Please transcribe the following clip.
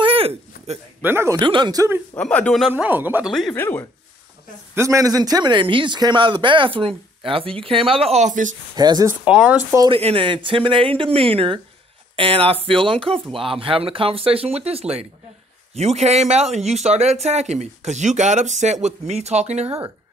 Ahead. They're not going to do nothing to me. I'm not doing nothing wrong. I'm about to leave anyway. Okay. This man is intimidating me. He just came out of the bathroom after you came out of the office, has his arms folded in an intimidating demeanor, and I feel uncomfortable. I'm having a conversation with this lady. Okay. You came out and you started attacking me because you got upset with me talking to her.